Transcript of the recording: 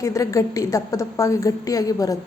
ಇದ್ದರೆ ಗಟ್ಟಿ, ದಪ್ಪ ದಪ್ಪಾಗಿ ಗಟ್ಟಿಯಾಗಿ ಬರುತ್ತೆ.